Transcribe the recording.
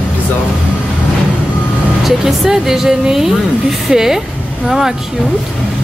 Bizarre. Checkez ça, déjeuner, buffet, vraiment cute.